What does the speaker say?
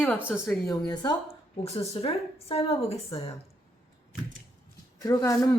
밥솥을 이용해서 옥수수를 삶아 보겠어요. 들어가는